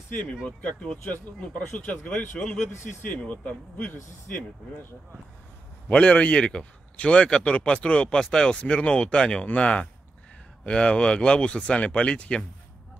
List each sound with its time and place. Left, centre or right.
0.1 s a man's voice: left
5.9 s a man's voice: left